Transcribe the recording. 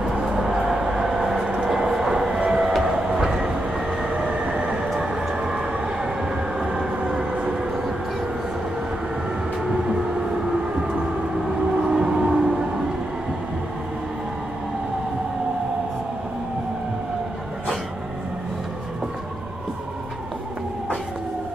(no speech)